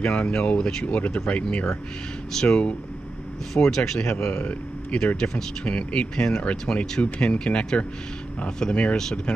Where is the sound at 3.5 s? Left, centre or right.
Centre.